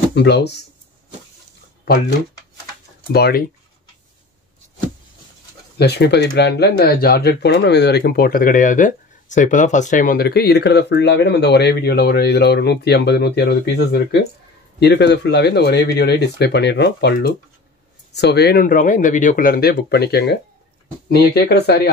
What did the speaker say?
Blouse, பல்லு, பாடி. லட்சுமிபதி பிராண்டில் இந்த ஜார்ஜெட் பூனம் நம்ம இது வரைக்கும் போட்டது கிடையாது. ஸோ இப்போ தான் ஃபஸ்ட் டைம் வந்திருக்கு. இருக்கிறத ஃபுல்லாகவே நம்ம இந்த ஒரே வீடியோவில் ஒரு இதில் ஒரு 150 160 பீசஸ் இருக்குது. இருக்கிறத ஃபுல்லாகவே இந்த ஒரே வீடியோலேயே டிஸ்பிளே பண்ணிடுறோம். பல்லு. ஸோ வேணுன்றவங்க இந்த வீடியோக்குள்ளேருந்தே புக் பண்ணிக்கோங்க. நீங்கள் கேட்குற சாரி.